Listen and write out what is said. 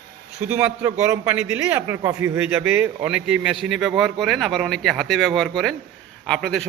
শুধুমাত্র গরম পানি দিলেই আপনার কফি হয়ে যাবে। অনেকেই মেশিনে ব্যবহার করেন, আবার অনেকে হাতে ব্যবহার করেন। আপনাদের।